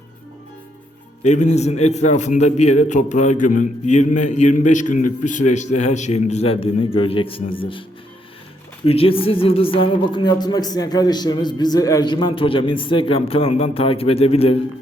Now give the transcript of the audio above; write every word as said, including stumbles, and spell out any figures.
Evinizin etrafında bir yere toprağa gömün. yirmi yirmi beş günlük bir süreçte her şeyin düzeldiğini göreceksinizdir. Ücretsiz yıldızname bakımı yaptırmak isteyen kardeşlerimiz bizi Ercüment Hocam Instagram kanalından takip edebilir.